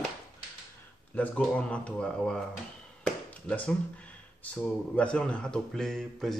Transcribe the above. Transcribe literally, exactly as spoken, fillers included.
Let's go on now to our, our lesson. So we are still on how to play President.